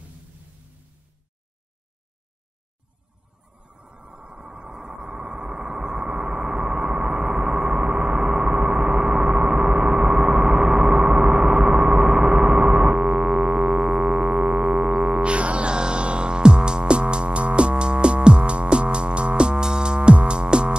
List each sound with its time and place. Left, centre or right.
3.5 s a sound: right
11.0 s music: right
13.7 s music: centre
14.2 s music: right